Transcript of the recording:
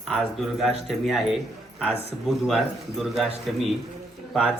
आज दुर्गाष्टमी आहे. आज बुधवार, दुर्गाष्टमी 5.